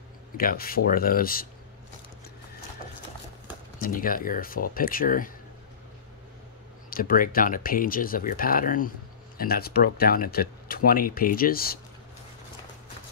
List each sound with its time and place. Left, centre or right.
0.4 s speech: left
3.8 s speech: left
6.9 s speech: left